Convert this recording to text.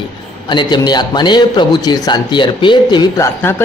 અને તેમની આત્માને પ્રભુ ચીર શાંતિ અર્પે તેવી પ્રાર્થના કરી.